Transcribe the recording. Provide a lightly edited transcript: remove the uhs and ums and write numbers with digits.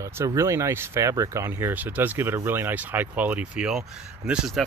It's a really nice fabric on here, so it does give it a really nice high quality feel. And this is definitely